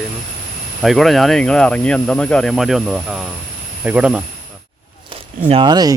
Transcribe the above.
ആയിക്കോട്ടെ, ഞാൻ നിങ്ങളെ ഇറങ്ങി എന്താന്നൊക്കെ അറിയാൻ വേണ്ടി വന്നതാ. ആയിക്കോട്ടെ എന്നാ. ഞാനേ.